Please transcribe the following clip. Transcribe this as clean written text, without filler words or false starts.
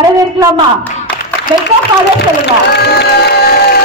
வரவேற்கலாமா? Welcome father சொல்லுங்க.